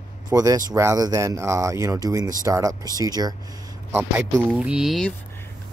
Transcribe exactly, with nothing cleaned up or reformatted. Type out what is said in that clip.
for this rather than, uh, you know, doing the startup procedure. Um, I believe.